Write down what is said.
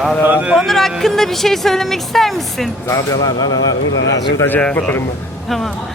Onur hakkında bir şey söylemek ister misin? Zabiyalar, lanalar, hurdalar, hurdacı. Tamam.